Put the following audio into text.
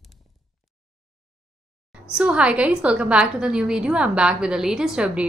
So hi guys, welcome back to the new video. I'm back with the latest update.